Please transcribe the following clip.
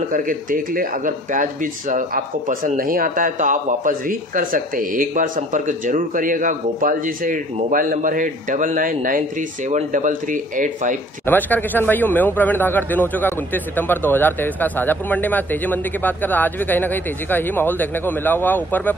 करके देख ले, अगर प्याज बीज आपको पसंद नहीं आता है तो आप वापस भी कर सकते हैं। एक बार संपर्क जरूर करिएगा गोपाल जी से। मोबाइल नंबर है 9993733853। नमस्कार किसान भाइयों, मैं हूं प्रवीण धाकड़। दिन हो चुका 29 सितंबर 2023 का। शाजापुर मंडी में आज तेजी मंदी की बात करें, आज भी कहीं ना कहीं तेजी का ही माहौल देखने को मिला हुआ। ऊपर में